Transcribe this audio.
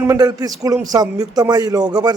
LP സ്കൂളും സംയുക്തമായി ലോക.